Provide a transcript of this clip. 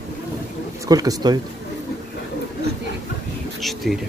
Сколько стоит? 4.